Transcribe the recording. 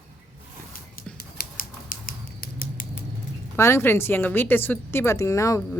பாருங்கள் ஃப்ரெண்ட்ஸ், எங்கள் வீட்டை சுற்றி பார்த்திங்கன்னா.